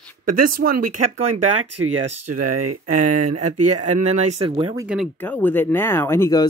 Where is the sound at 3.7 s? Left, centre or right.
Right.